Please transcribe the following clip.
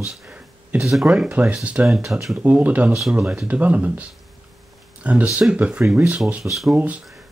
It is a great place to stay in touch with all the dinosaur-related developments, and a super free resource for schools,